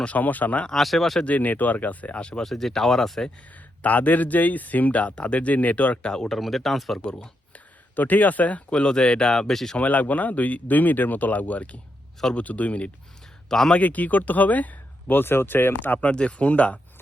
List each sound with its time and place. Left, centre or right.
0.0 s speech: left
0.7 s speech: centre
1.2 s speech: left
2.4 s speech: centre
3.8 s speech: left
6.1 s speech: centre
7.0 s a sound: centre
7.9 s speech: left; by 9.3 s centre
9.3 s speech: centre
9.7 s speech: left
13.5 s speech: centre
13.7 s speech: left
15.1 s speech: left
16.0 s speech: left